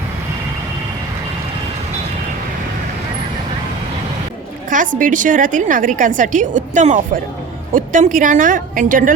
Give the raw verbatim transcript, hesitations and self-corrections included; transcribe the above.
खास बीड शहरातील नागरिकांसाठी उत्तम ऑफर. उत्तम किराणा अँड जनरल.